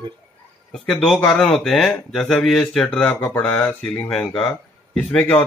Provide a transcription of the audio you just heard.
उसके दो कारण होते हैं। जैसे अभी ये स्टेटर आपका पड़ा है सीलिंग फैन का, इसमें क्या होता